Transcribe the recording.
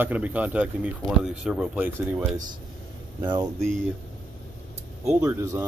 Not going to be contacting me for one of these servo plates anyways. Now, the older design.